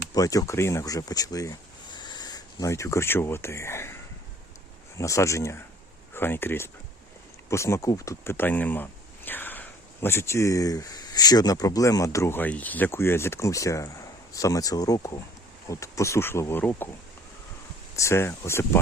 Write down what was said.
В багатьох країнах вже почали навіть викорчовувати насадження Honeycrisp. По смаку тут питань нема. Значить, ще одна проблема, друга, з якою я зіткнувся саме цього року, от посушливого року, це осипання.